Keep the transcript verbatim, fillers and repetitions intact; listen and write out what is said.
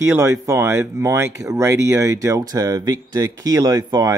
Kilo five, Mike Radio Delta, Victor Kilo five.